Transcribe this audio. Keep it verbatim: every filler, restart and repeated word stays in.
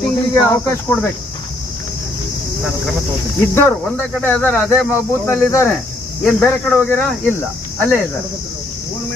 ಅವಕಾಶ ಕೊಡ್ಬೇಕು. ಇದ್ದವರು ಒಂದೇ ಕಡೆ ಅದಾರ, ಅದೇ ಬೂತ್ ನಲ್ಲಿ ಇದ್ದಾರೆ. ಏನ್ ಬೇರೆ ಕಡೆ ಹೋಗಿರ? ಇಲ್ಲ, ಅಲ್ಲೇ ಇದ್ದಾರೆ.